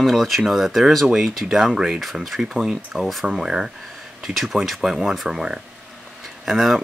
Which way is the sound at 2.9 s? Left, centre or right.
Centre.